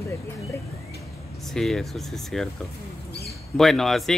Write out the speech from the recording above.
Bien rico. Sí, eso sí es cierto. Bueno, así.